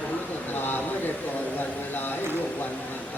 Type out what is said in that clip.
ศรัทธาไม่ได้ปล่อยวันเวลาให้ล่วงวันผ่านไป